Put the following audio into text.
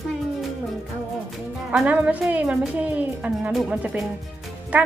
มันเหมือนเอาออกไม่ได้ อันนั้นมันไม่ใช่อันนั้นนะลูกมันจะเป็น กั้น